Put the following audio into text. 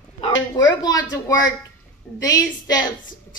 And we're going to work these steps.